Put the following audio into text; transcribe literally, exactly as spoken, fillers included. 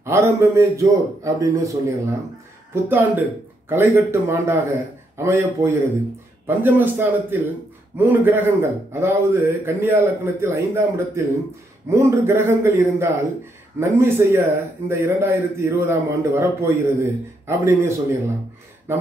ஆரம்பமே ஜோர் அப்படின்னு சொல்லிடலாம். புத்தாண்டு களைகட்டும் ஆண்டாக அமையப் போகிறது. பஞ்சமஸ்தானத்தில் மூணு கிரகங்கள், அதாவது கன்னியா லக்னத்தில் ஐந்தாம் இடத்தில் மூன்று கிரகங்கள் இருந்தால் நன்மை செய்ய இந்த இரண்டாயிரத்தி இருபதாம் ஆண்டு வரப்போகிறது அப்படின்னு சொல்லிடலாம்.